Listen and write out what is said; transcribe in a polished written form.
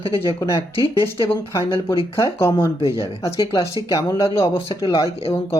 থেকে যে কোনো একটি টেস্ট এবং ফাইনাল পরীক্ষায় কমন পেয়ে যাবে। আজকে ক্লাসটি কেমন লাগলো অবশ্যই একটি লাইক এবং